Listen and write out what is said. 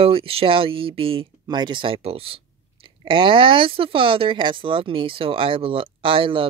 shall ye be my disciples. As the Father hath loved me, so I love.